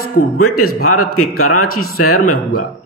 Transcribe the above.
को ब्रिटिश भारत के कराची शहर में हुआ।